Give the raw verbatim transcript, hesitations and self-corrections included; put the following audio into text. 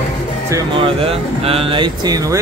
Two more there, and eighteen.